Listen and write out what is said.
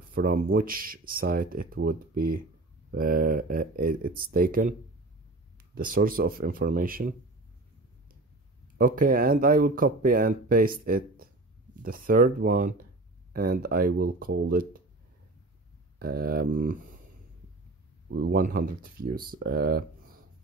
From which site it would be it's taken, the source of information. Okay, and I will copy and paste it, the third one, and I will call it 100 views.